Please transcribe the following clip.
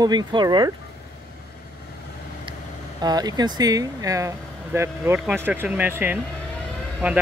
Moving forward, you can see that road construction machine on the